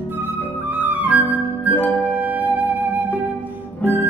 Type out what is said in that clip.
(no speech)